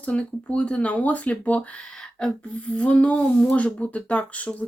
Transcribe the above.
Не купуйте на осліп, бо воно може бути так, що ви